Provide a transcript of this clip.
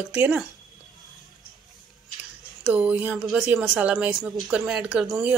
लगती है ना। तो यहाँ पे बस ये मसाला मैं इसमें कुकर में ऐड कर दूंगी।